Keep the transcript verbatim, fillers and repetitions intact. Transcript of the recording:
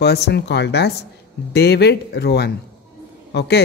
Person called as David Rowan. Okay.